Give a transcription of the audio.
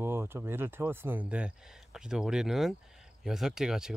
좀 애를 태웠었는데 그래도 올해는 6개가 지금.